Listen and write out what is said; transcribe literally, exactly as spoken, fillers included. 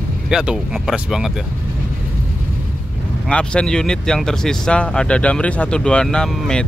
Ya tuh, ngepres banget ya. Ngabsen unit yang tersisa ada Damri seratus dua puluh enam.